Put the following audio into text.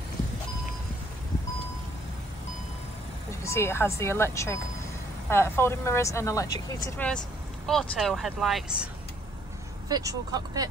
As you can see, it has the electric folding mirrors and electric heated mirrors, auto headlights, virtual cockpit.